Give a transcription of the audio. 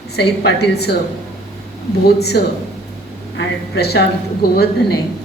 Said Patil sir, Bhoj sir and Prashant Govardhane.